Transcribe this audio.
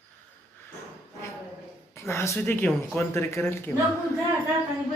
असू दे की मग कोणतरी करेल की मग. नको, जा जाताना.